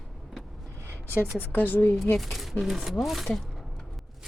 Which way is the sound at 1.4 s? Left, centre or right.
Left.